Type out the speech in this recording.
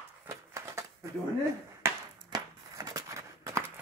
Doing it?